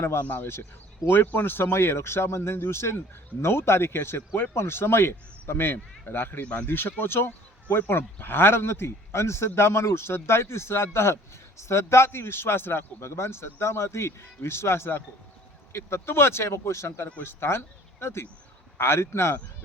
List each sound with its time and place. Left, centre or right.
0.0 s speech: left
6.4 s speech: left
6.7 s speech: left